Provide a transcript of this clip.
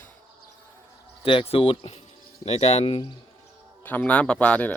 แจกสูตรในการ ทำน้ำประปานี่แหละ